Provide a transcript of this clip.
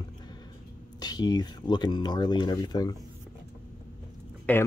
Teeth looking gnarly and everything. And